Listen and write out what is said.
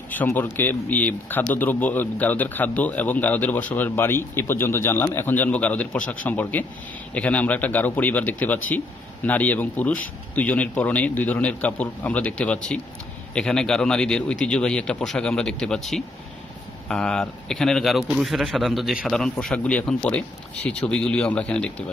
সম্পর্কে খাদ্যদ্রব্য, গারোদের খাদ্য এবং গারোদের বসবাস বাড়ি এ পর্যন্ত জানলাম। এখন জানবো গারোদের পোশাক সম্পর্কে। এখানে আমরা একটা গারো পরিবার দেখতে পাচ্ছি, নারী এবং পুরুষ দুইজনের পরনে দুই ধরনের কাপড় আমরা দেখতে পাচ্ছি। এখানে গারো নারীদের ঐতিহ্যবাহী একটা পোশাক আমরা দেখতে পাচ্ছি। আর এখানের গারো পুরুষেরা সাধারণত যে সাধারণ পোশাকগুলি এখন পরে সেই ছবিগুলিও আমরা এখানে দেখতে পাচ্ছি।